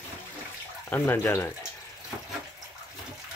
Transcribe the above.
あんなんじゃない。